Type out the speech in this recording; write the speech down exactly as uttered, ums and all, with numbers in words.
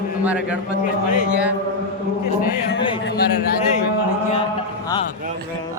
અમારા ગણપતભાઈ મળી ગયા અને અમારા રાજુભાઈ મળી ગયા. હા. રામ રામ.